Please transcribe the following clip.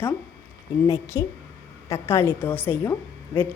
இன்னைக்கு தக்காளி தோசையும்.